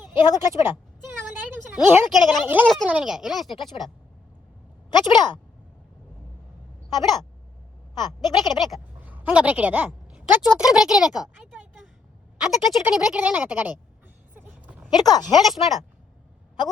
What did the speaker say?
ಏ ಹೋಗು, ಕ್ಲಚ್ ಬಿಡು. ನೀ ಹೇಳು ಕೇಳಿ, ನಾನು ಇಲ್ಲೇ ನಿಲ್ಲಿಸ್ತೀನಿ. ನಾನು ನಿನಗೆ ಇಲ್ಲೇ ನಿಲ್ಲಿಸ್ತೀನಿ. ಕ್ಲಚ್ ಬಿಡು, ಕ್ಲಚ್ ಬಿಡು. ಹಾ, ಬಿಡು. ಹಾ, ಬೇಗ ಬ್ರೇಕ್ ಹಿಡಿ, ಬ್ರೇಕ್. ಹಂಗ ಬ್ರೇಕ್ ಹಿಡಿಯೋದ? ಕ್ಲಚ್ ಒತ್ಕೊಂಡು ಬ್ರೇಕ್ ಹಿಡಿಬೇಕು. ಅರ್ಧ ಕ್ಲಚ್ ಹಿಡ್ಕೊಂಡು ಬ್ರೇಕ್ ಹಿಡಿದ್ರೆ ಏನಾಗುತ್ತೆ? ಗಾಡಿ ಹಿಡ್ಕೋ, ಹೇಳಷ್ಟು ಮಾಡು.